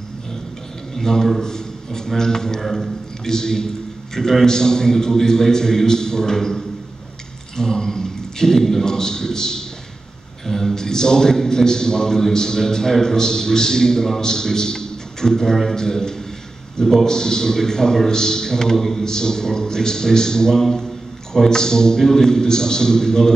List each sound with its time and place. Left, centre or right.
0.9 s a man's voice: centre